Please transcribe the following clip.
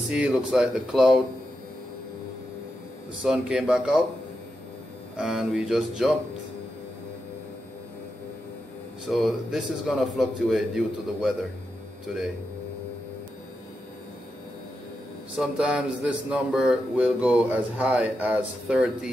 See, it looks like the cloud, the sun came back out and we just jumped. So this is gonna fluctuate due to the weather today. Sometimes this number will go as high as 30.